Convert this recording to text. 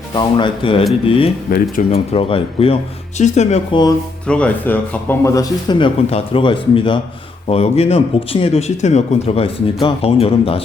다운라이트 LED 매립 조명 들어가 있고요. 시스템 에어컨 들어가 있어요. 각 방마다 시스템 에어컨 다 들어가 있습니다. 여기는 복층에도 시스템 에어컨 들어가 있으니까 더운 여름